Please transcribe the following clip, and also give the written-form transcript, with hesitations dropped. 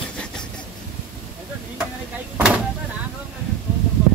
ஏதோ நீங்க எங்களை கை கொடுத்தா நாங்களும் உங்களுக்கு.